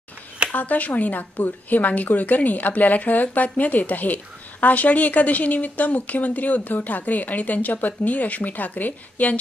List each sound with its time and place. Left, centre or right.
0.5 s speech: left